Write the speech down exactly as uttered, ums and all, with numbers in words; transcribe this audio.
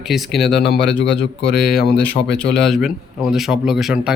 স্ক্রিনে দেওয়া নাম্বারে যোগাযোগ করে আমাদের শপে চলে আসবেন। আমাদের শপ লোকেশন।